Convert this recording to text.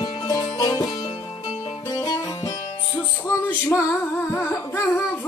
Sus konuşma daha.